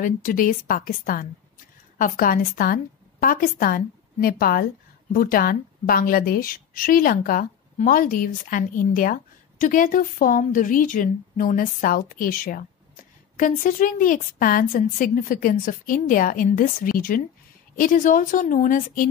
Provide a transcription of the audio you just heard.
In today's Pakistan. Afghanistan, Pakistan, Nepal, Bhutan, Bangladesh, Sri Lanka, Maldives and India together form the region known as South Asia. Considering the expanse and significance of India in this region, it is also known as